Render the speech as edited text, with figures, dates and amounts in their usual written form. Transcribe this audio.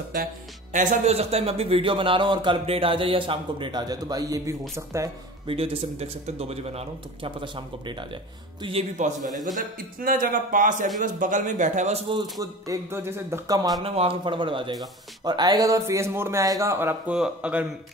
सकता है। ऐसा भी हो सकता है मैं अभी वीडियो बना रहा हूँ और कल अपडेट आ जाए या शाम को अपडेट आ जाए, तो भाई ये भी हो सकता है। वीडियो जैसे हम देख सकते हैं 2 बजे बना रहा हूँ, तो क्या पता शाम को अपडेट आ जाए, तो ये भी पॉसिबल है। मतलब इतना ज़्यादा पास है, अभी बस बगल में बैठा है, बस वो उसको एक दो जैसे धक्का मारना है, वो आके फटाफट आ जाएगा। और आएगा तो फेस मोड में आएगा। और आपको अगर